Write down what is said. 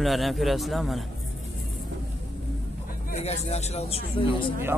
Ularni ham ko'rasizlar mana. Egasini yaxshiroq tushirsa.